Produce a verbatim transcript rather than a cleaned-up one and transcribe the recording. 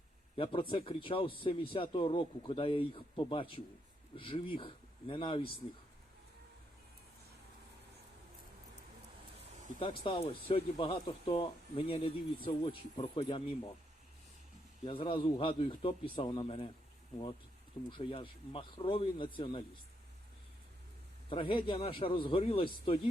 Я про це кричав з сімдесятого року, коли я їх побачив, живих, ненависних. І так сталося. Сьогодні багато хто мені не дивиться в очі, проходя мимо. Я зразу вгадую, хто писав на мене. От, тому що я ж махровий націоналіст. Трагедія наша розгорілась тоді,